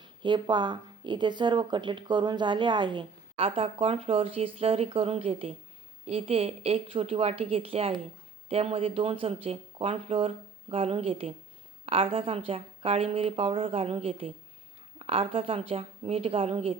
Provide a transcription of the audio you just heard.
हे पहा, इथे सर्व कटलेट करून झाले आहे. आता कॉर्नफ्लोअरची स्लरी करून घेते. इथे एक छोटी वाटी घेतली आहे, त्यामध्ये 2 चमचे कॉर्नफ्लोअर घालून घेते. अर्धा चमचा काळी मिरी पावडर घालून घेते. अर्धा चमचा मीठ घालून घेते.